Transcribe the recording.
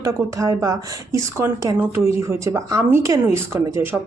কোথায় বা ইসকন কেন তৈরি হয়েছে বা আমি কেন ইসকনে যাই। সব।